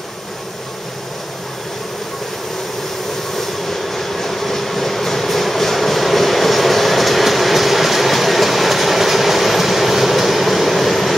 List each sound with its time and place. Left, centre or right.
3.3 s train: centre